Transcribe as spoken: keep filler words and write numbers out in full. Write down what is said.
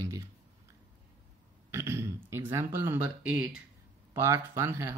Example number eight part one है।